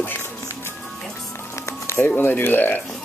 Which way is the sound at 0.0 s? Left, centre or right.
Left.